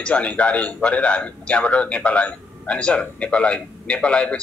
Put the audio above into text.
अनि गाडी गरेर हामी त्यहाँबाट नेपाल आयौँ, होइन सर? नेपाल आयौँ। नेपाल आएपछि।